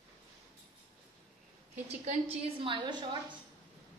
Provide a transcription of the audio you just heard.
हे chicken cheese मायो shorts.